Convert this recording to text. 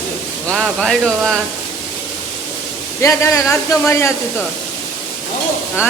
વાહ ભાઈડો વાહ, બે દાડા રાખજો મારી હાથું તો. હા.